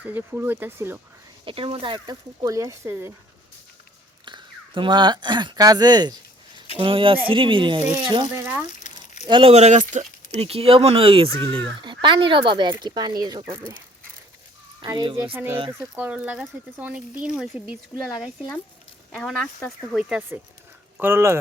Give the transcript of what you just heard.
যে ফুল হইতাছিল, এটার মধ্যে আরেকটা ফুল কলি আসছে যে। তোমার কাজের কোনো ইয়া সিঁড়ি বিড়ি নাই, বুঝছো? Aloe vera. Aloe vera গাছটা এটা কি এমন হয়ে গেছে কি লিগা? পানির অভাবে আর কি, পানির অভাবে। আর এই যে এখানে হইতেছে করলা গাছ হইতেছে, অনেক দিন হয়েছে বীজগুলো লাগাইছিলাম, এখন আস্তে আস্তে হইতাছে। করলা।